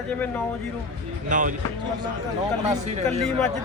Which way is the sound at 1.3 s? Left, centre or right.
Right.